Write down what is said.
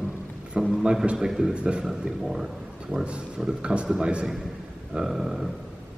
From my perspective, it's definitely more towards sort of customizing.